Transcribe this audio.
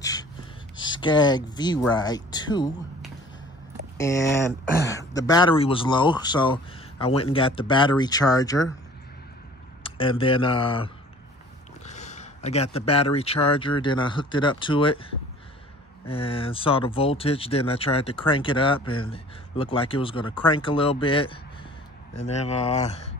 Scag V-Ride 2, and the battery was low, so I went and got the battery charger, and then I got the battery charger, then I hooked it up to it and saw the voltage. Then I tried to crank it up and it looked like it was going to crank a little bit, and then